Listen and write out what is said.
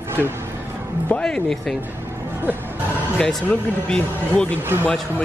To buy anything. Guys, I'm not going to be vlogging too much from my